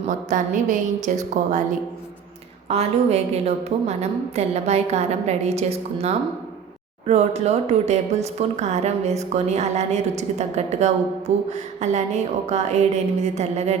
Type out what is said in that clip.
మొత్తాన్ని వేయించేసుకోవాలి. ఆలు వేగేలోపు మనం తెల్లబాయి కారం రెడీ చేసుకుందాం. రోట్లో 2 టేబుల్ స్పూన్ కారం వేసుకొని, అలానే రుచికి తగ్గట్టుగా ఉప్పు, అలానే ఒక 7-8 తెల్లగడ్డ.